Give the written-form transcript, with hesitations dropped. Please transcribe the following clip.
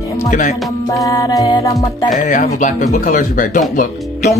Good night. Hey, I have a black bed. What color is your bed? Don't look. Don't.